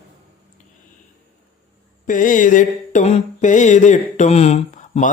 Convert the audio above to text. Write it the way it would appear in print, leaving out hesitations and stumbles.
പെയ്തിട്ടും പെയ്തിട്ടും.